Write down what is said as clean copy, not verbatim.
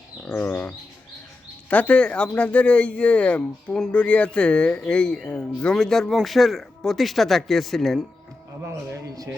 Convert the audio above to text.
ও, তাতে আপনাদের এই যে পুন্ডুরিয়াতে এই জমিদার বংশের প্রতিষ্ঠাতা কে ছিলেন? আমার এই।